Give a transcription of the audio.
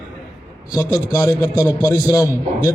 સતત કાર્યકર્તાનો પરિશ્રમ.